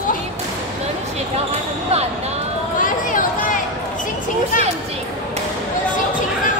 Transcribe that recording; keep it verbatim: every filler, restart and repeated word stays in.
体力不足，你血条还很满呢。我还是有在心情陷阱，心情上。